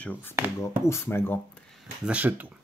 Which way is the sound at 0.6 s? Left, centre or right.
Left.